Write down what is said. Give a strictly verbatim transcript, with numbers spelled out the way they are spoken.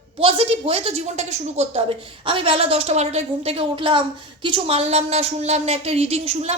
Positive হয়ে তো জীবনটাকে শুরু করতে হবে। আমি বেলা দশটা বারোটায় ঘুম থেকে উঠলাম, কিছু মানলাম না, শুনলাম না, একটা রিডিং শুনলাম।